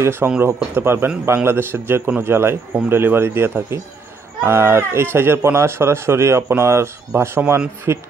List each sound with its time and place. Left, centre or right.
0.0 s a man's voice: right